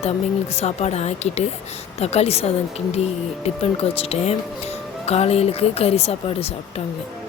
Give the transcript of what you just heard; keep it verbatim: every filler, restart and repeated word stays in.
தம்பிங்களுக்கு சாப்பாடு ஆக்கிட்டு தக்காளி சாதம் கிண்டி டிஃபனுக்கு வச்சுட்டேன். காலையிலுக்கு கறி சாப்பாடு சாப்பிட்டாங்க.